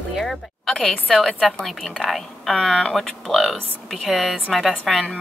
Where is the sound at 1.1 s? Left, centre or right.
Centre.